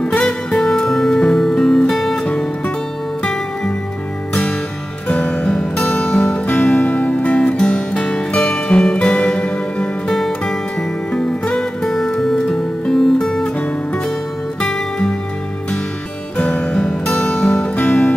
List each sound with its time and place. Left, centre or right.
0.2 s music: centre
2.1 s music: left
4.3 s music: left
7.5 s music: centre
14.6 s music: centre
16.3 s music: left